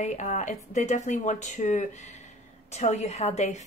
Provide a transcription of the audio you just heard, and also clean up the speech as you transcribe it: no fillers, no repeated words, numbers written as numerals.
They definitely want to tell you how they